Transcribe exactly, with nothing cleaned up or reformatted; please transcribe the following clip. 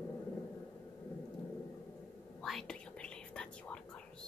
Why do you believe that you are cursed?